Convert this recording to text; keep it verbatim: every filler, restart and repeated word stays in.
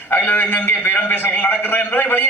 அல்லது எங்கெங்கே பேரம் பேசல்கள் நடக்கின்றன என்பதை வெளியே.